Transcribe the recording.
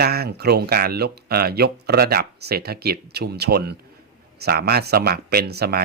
จ้างโครงการยกระดับเศรษฐกิจชุมชน สามารถสมัครเป็นสมา